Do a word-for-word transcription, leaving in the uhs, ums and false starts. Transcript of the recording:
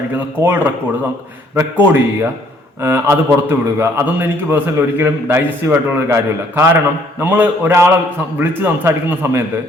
Call record record ചെയ്യുക, ആ, അത് പുറത്തു വിടുക, അതൊന്നും എനിക്ക് പേഴ്സണലി ഒരിക്കലും ഡൈജസ്റ്റീവ് ആയിട്ടുള്ള ഒരു കാര്യമല്ല. കാരണം നമ്മൾ ഒരാളെ സം- വിളിച്ച് സംസാരിക്കുന്ന സമയത്ത്.